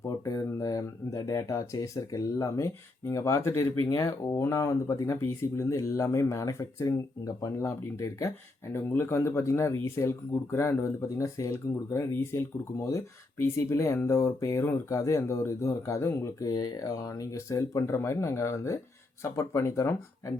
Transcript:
போட்டு இந்த டேட்டா சேசருக்கு எல்லாமே நீங்கள் பார்த்துட்டு இருப்பீங்க. ஓனாக வந்து பார்த்திங்கன்னா பிசிபிலேருந்து எல்லாமே மேனுஃபேக்சரிங் இங்கே பண்ணலாம் அப்படின்ட்டு இருக்கேன். அண்ட் உங்களுக்கு வந்து பார்த்திங்கன்னா ரீசேலுக்கும் கொடுக்குறேன். அண்ட் வந்து பார்த்திங்கன்னா சேலுக்கும் கொடுக்குறேன். ரீசேல் கொடுக்கும்போது பிசிபியில் எந்த ஒரு பேரும் இருக்காது, எந்த ஒரு இதுவும் இருக்காது. உங்களுக்கு நீங்கள் சேல் பண்ணுற மாதிரி நாங்கள் வந்து சப்போர்ட் பண்ணித்தரோம். அண்ட்